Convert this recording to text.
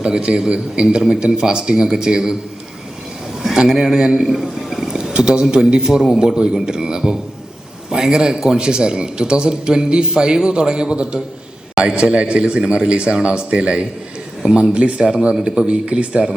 ഒക്കെ ചെയ്ത്, intermittent fasting ഒക്കെ ചെയ്ത്, അങ്ങനെയാണ് ഞാൻ 2024 മുമ്പോട്ട് പോയിക്കൊണ്ടിരുന്നത്. അപ്പോൾ ഭയങ്കര കോൺഷ്യസ് ആയിരുന്നു. 2025 തുടങ്ങിയപ്പോൾ തൊട്ട് ആഴ്ചയിൽ ആഴ്ചയിൽ സിനിമ റിലീസാവുന്ന അവസ്ഥയിലായി. അപ്പോൾ മന്ത്ലി സ്റ്റാർ എന്ന് പറഞ്ഞിട്ട് ഇപ്പോൾ വീക്ക്ലി സ്റ്റാർ.